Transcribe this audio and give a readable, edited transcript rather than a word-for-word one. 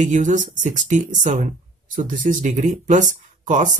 Gives us 67. So this is degree plus cos.